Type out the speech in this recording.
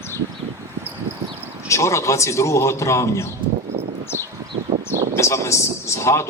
Вчора, 22 травня, ми з вами згадували.